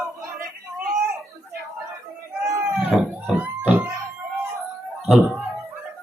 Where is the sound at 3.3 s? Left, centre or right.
Right.